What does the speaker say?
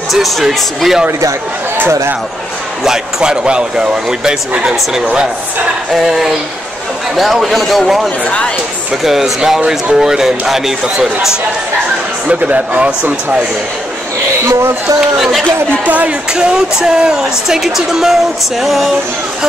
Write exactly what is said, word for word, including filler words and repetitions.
Districts, we already got cut out like quite a while ago, and we've basically been sitting around. And now we're gonna go wander because Mallory's bored and I need the footage. Look at that awesome tiger. More fun, grab you by your coattails, take you to the motel.